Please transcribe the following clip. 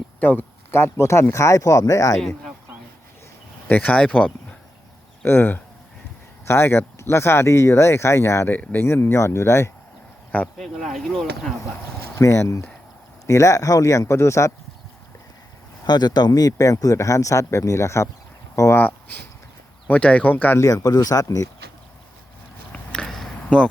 เจ้ากัดบ่ทันขายพร้อมได้อ้ายนี่ แม่นครับ ขาย ได้ขายพร้อม เออ ขายก็ราคาดีอยู่ได้ ขายหญ้าได้เงินย้อนอยู่ได้ ครับ แพงก็หลาย กิโลละ 5 บาท แม่น นี่แหละ เฮาเลี้ยงปศุสัตว์ เฮาจะต้องมีแปลงพืชอาหารสัตว์แบบนี้แหละครับ เพราะว่าหัวใจของการเลี้ยงปศุสัตว์นี่ งัว